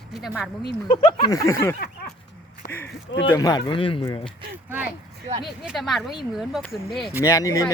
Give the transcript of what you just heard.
มีแต่หมาดบ่มีมือ มีแต่หมาดบ่มีมือ ไม่มีแต่หมาดบ่มีมือมันบ่ขึ้นเด้ แม่นอีหลี